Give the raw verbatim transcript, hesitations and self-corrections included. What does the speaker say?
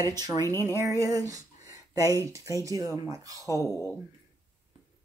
Mediterranean areas, they, they do them like whole.